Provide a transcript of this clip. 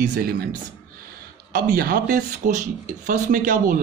These elements. अब यहाँ पे फर्स्ट में क्या बोल